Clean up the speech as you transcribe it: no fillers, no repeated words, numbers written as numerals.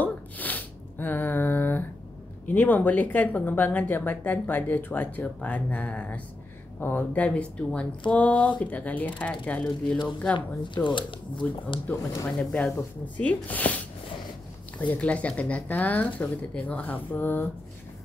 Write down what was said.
Ini membolehkan pengembangan jambatan pada cuaca panas. Oh, done with 214. Kita akan lihat jalur dui logam untuk macam mana bel berfungsi pada kelas yang akan datang. So kita tengok haba.